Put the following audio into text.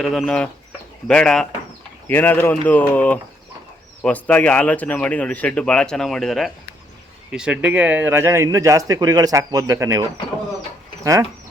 ಇರೋದನ್ನು ಬೇಡ, ಏನಾದರೂ ಒಂದು ಹೊಸ್ದಾಗಿ ಆಲೋಚನೆ ಮಾಡಿ. ನೋಡಿ, ಶೆಡ್ ಭಾಳ ಚೆನ್ನಾಗಿ ಮಾಡಿದ್ದಾರೆ. ಈ ಶೆಡ್ಡಿಗೆ ರಾಜಣ್ಣ ಇನ್ನೂ ಜಾಸ್ತಿ ಕುರಿಗಳು ಸಾಕ್ಬೋದು ಬೇಕಾ ನೀವು? ಹಾಂ.